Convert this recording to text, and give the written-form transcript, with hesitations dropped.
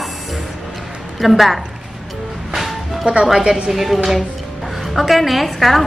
lembar. Aku taruh aja di sini dulu guys. Oke nih, sekarang.